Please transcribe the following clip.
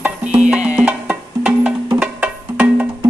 Mudie.